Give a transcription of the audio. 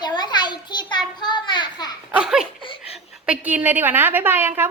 เดี๋ยวมาถ่ายอีกทีตอนพ่อมาค่ะ โอ้ย ไปกินเลยดีกว่านะ บ๊ายบายยังครับ